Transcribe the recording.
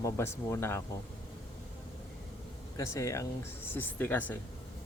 Lumabas muna ako. Kasi ang siste kasi.